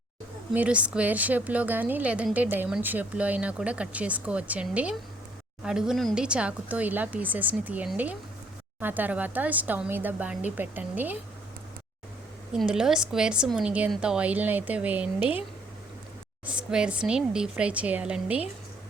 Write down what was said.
మీరు స్క్వేర్ షేప్లో కానీ లేదంటే డైమండ్ షేప్లో అయినా కూడా కట్ చేసుకోవచ్చండి. అడుగు నుండి చాకుతో ఇలా పీసెస్ని తీయండి. ఆ తర్వాత స్టవ్ మీద బాండి పెట్టండి. ఇందులో స్క్వేర్స్ మునిగేంత ఆయిల్ని అయితే వేయండి. స్క్వేర్స్ని డీప్ ఫ్రై చేయాలండి.